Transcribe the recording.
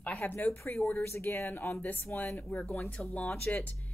I have no pre-orders again on this one. We're going to launch it.